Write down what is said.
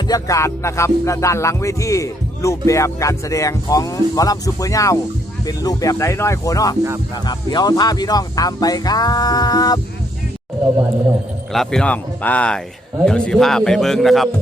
รยากาศนะครับและด้านหลังเวทีรูปแบบการแสดงของหมอลำซุปเปอร์เน่าเป็นรูปแบบไหนน้อยโคเนาะครับเดี๋ยวพาพี่น้องตามไปครับ ครับพี่น้องไปเดี๋ยวสิพาไปเบิ้งนะครับ